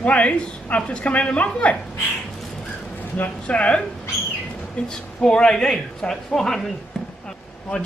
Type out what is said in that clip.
Weighs after it's come out of the microwave. So it's 418, so it's 400. I